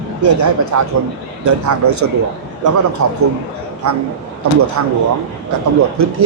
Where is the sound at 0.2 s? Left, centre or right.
Right.